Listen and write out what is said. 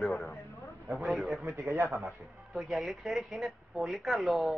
Πολύ ωραίο. Έχουμε και γυαλιά, Θανάση. Το γυαλί, ξέρεις, είναι πολύ καλό.